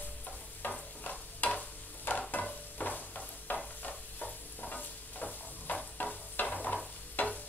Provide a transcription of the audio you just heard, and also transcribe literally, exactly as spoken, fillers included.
(no speech)